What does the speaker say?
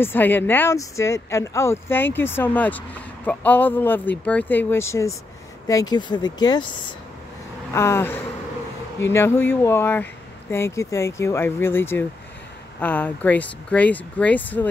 I announced it. And oh, thank you so much for all the lovely birthday wishes. Thank you for the gifts. You know who you are. Thank you, thank you. I really do gracefully.